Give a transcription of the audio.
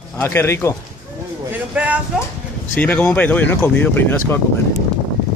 Ah, qué rico. ¿Quiere un pedazo? Sí, me como un pedacito, yo no he comido, primera vez que voy a comer.